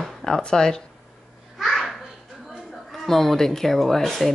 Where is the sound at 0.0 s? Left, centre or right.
Centre.